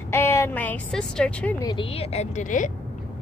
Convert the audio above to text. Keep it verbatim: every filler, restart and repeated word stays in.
And my sister Trinity ended it.